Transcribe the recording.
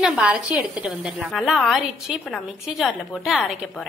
நம்ம அரைச்சி எடுத்துட்டு வந்துடலாம். நல்லா ஆறிடுச்சு. இப்போ நான் மிக்சி ஜார்ல போட்டு அரைக்க போறேன்.